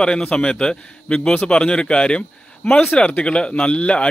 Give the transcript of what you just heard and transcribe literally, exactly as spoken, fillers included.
പറയുന്ന സമയത്ത് big boss പറഞ്ഞൊരു കാര്യം, മത്സരാർത്ഥികൾ നല്ല